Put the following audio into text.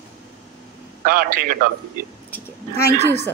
हाँ ठीक है, डाल दीजिए। ठीक है, thank you sir.